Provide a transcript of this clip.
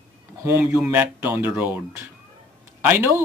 whom you met on the road. I know.